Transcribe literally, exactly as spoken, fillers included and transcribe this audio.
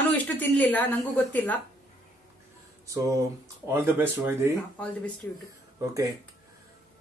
ನಾನು ಇಷ್ಟು ತಿನ್ಲಿಲ್ಲ, ನಂಗೂ ಗೊತ್ತಿಲ್ಲ. So all the best, Vaidehi. All the best you too. Okay.